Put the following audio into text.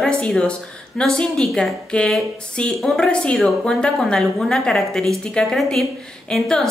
Residuos nos indica que si un residuo cuenta con alguna característica CRETIB, entonces